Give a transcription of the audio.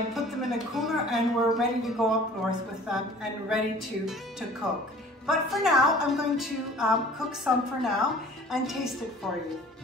Put them in a cooler and we're ready to go up north with them and ready to cook. But for now, I'm going to cook some for now and taste it for you.